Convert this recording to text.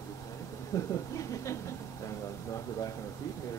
And knocked her back on her feet, made her.